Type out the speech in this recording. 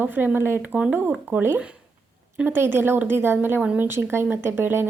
ಫ್ಲೇಮಲ್ಲೇ ಇಟ್ಕೊಂಡು ಹುರ್ಕೊಳ್ಳಿ. ಮತ್ತು ಇದೆಲ್ಲ ಹುರಿದಿದ್ದಾದಮೇಲೆ ಒಣಮೆಣ್ಸಿನ್ಕಾಯಿ ಮತ್ತು ಬೇಳೆನ.